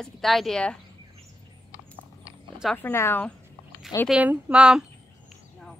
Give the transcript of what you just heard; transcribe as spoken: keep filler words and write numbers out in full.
Get the idea. That's all for now. Anything, Mom? No.